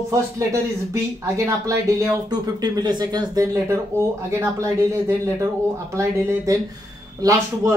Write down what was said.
First letter is B, again apply delay of 250 milliseconds, then letter O, again apply delay, then letter O, apply delay, then last.